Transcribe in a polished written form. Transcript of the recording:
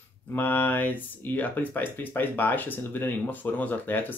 Mas e as principais baixas, sem dúvida nenhuma, foram os atletas.